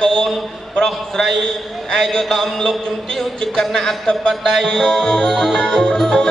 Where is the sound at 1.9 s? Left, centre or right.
Centre.